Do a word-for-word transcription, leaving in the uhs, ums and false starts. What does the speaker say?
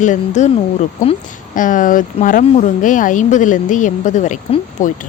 நூறுக்கும், மரம் முருங்கை ஐம்பதுலேருந்து எண்பது வரைக்கும் போயிட்டு.